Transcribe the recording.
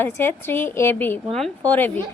হয়েছে 3ab গুণন 4ab।